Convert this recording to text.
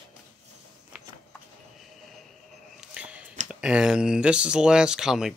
And this is the last comic.